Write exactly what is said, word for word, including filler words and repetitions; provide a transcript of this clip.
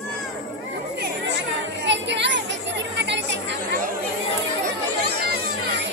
El que va a ver, el que tiene una caleta.